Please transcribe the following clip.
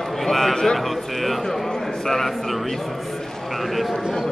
We live at the hotel. Shout out to the Reese's Foundation.